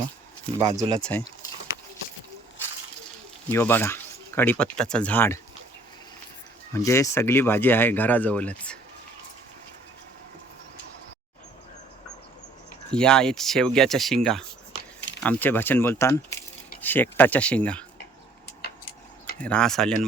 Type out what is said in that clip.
बाजूलाच आहे. यो बघा कढीपत्ताचं झाड, म्हणजे सगळी भाजी आहे घराजवळच. या आहेत शेवग्याच्या शेंगा, आमचे भाषण बोलतान शेकटाच्या शेंगा. रास आल्यान.